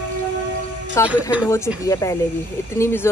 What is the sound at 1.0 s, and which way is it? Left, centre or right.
Speech, centre.